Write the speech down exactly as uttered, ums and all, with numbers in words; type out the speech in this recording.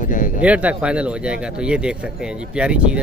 डेढ़ तक फाइनल हो जाएगा। तो ये देख सकते हैं जी, प्यारी चीज़ है।